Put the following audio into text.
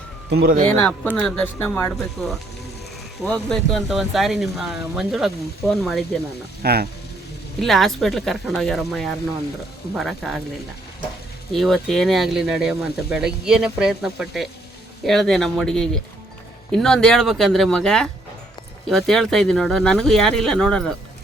ತುಂಬ. ಏನೋ ಅಪ್ಪನ ದರ್ಶನ ಮಾಡಬೇಕು, ಹೋಗ್ಬೇಕು ಅಂತ ಒಂದು ಸಾರಿ ನಿಮ್ಮ ಮಂಜುಳಾಗ ಫೋನ್ ಮಾಡಿದ್ದೆ ನಾನು. ಇಲ್ಲ, ಹಾಸ್ಪಿಟ್ಲ್ ಕರ್ಕೊಂಡು ಹೋಗ್ಯಾರಮ್ಮ ಯಾರನ್ನೋ ಅಂದರು, ಬರೋಕ್ಕಾಗಲಿಲ್ಲ. ಇವತ್ತು ಏನೇ ಆಗಲಿ ನಡೆಯಮ್ಮ ಅಂತ ಬೆಳಗ್ಗೆನೇ ಪ್ರಯತ್ನ ಪಟ್ಟೆ. ಹೇಳ್ದೆ ನಮ್ಮ ಹುಡುಗಿಗೆ. ಇನ್ನೊಂದು ಹೇಳ್ಬೇಕಂದ್ರೆ ಮಗ, ಇವತ್ತು ಹೇಳ್ತಾ ಇದ್ದೀನಿ ನೋಡು, ನನಗೂ ಯಾರಿಲ್ಲ ನೋಡೋರು.